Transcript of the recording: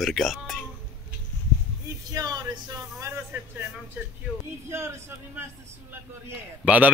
Vergatti. I fiori sono, guarda se c'è, non c'è più. I fiori sono rimasti sulla corriera. Vado a